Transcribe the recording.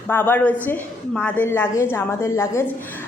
বাবা রয়েছে, মাদের লাগেজ, আমাদের লাগেজ।